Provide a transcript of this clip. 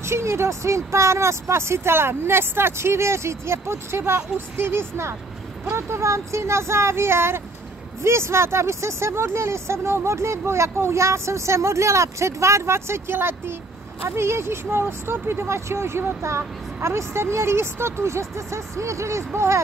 Činit ho svým pánem a spasitelem. Nestačí věřit, je potřeba ústy vyznat. Proto vám chci na závěr vyzvat, abyste se modlili se mnou modlitbu, jakou já jsem se modlila před 22 lety, aby Ježíš mohl vstoupit do vašeho života, abyste měli jistotu, že jste se smířili s Bohem.